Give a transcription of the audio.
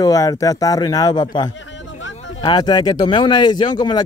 Usted está arruinado, papá. Hasta que tomé una decisión como la